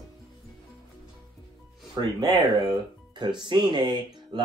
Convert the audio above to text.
Primero, cocine la